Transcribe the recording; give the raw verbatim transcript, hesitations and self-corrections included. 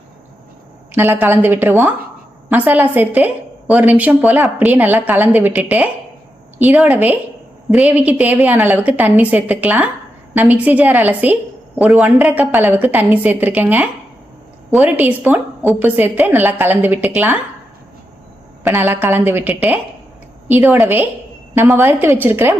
நல்லா கலந்து விட்டுருவோம். மசாலா சேர்த்து ஒரு நிமிஷம் போல் அப்படியே நல்லா கலந்து விட்டுட்டு இதோடவே கிரேவிக்கு தேவையான அளவுக்கு தண்ணி சேர்த்துக்கலாம். நான் மிக்சி ஜார் அலசி ஒரு ஒன்றரை கப் அளவுக்கு தண்ணி சேர்த்துருக்கேங்க. ஒரு டீஸ்பூன் உப்பு சேர்த்து நல்லா கலந்து விட்டுக்கலாம். இப்போ நல்லா கலந்து விட்டுட்டு இதோடவே நம்ம வறுத்து வச்சிருக்கிற